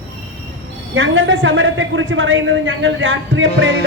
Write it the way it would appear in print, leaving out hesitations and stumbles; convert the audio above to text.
ഞങ്ങളുടെ സമരത്തെക്കുറിച്ച് പറയുന്നത് ഞങ്ങൾ രാഷ്ട്രീയ പ്രേരിത.